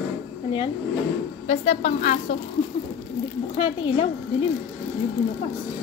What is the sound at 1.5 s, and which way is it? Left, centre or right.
Speech, left.